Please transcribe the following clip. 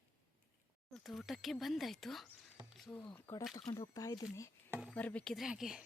ತೋಟಕ್ಕೆ ಬಂದಾಯಿತು. ಸೊ ಕೊಡ ತಗೊಂಡು ಹೋಗ್ತಾ ಇದ್ದೀನಿ. ಬರಬೇಕಿದ್ರೆ ಹಾಗೆ.